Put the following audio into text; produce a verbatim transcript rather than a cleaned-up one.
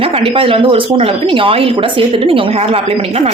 கண்டிப்பாக இதில் வந்து ஒரு ஸ்பூன் அளவுக்கு நீங்கள் ஆயில் கூட சேர்த்துட்டு நீங்கள் உங்கள் ஹேரில் அப்ளை பண்ணிக்கலாம்.